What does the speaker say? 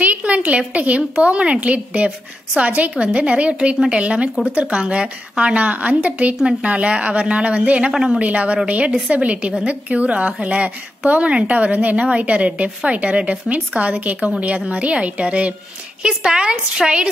Treatment left him permanently deaf. So அஜய்க்கு வந்து நிறைய treatment எல்லாமே கொடுத்துருக்காங்க. ஆனால் அந்த ட்ரீட்மெண்ட்னால அவர்னால வந்து என்ன பண்ண முடியல, அவருடைய டிசபிலிட்டி வந்து க்யூர் ஆகலை. பெர்மனண்ட்டாக அவர் வந்து என்னவாயிட்டாரு, டெஃப் ஆயிட்டாரு. டெஃப் மீன்ஸ் காது கேட்க முடியாத மாதிரி ஆயிட்டாரு. His parents tried.